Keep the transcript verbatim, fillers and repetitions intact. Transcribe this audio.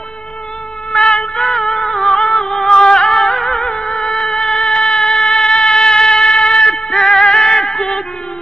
والنهار وآتاكم.